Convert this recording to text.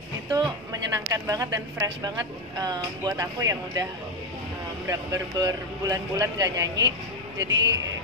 Itu menyenangkan banget dan fresh banget buat aku yang udah berbulan-bulan gak nyanyi. Jadi.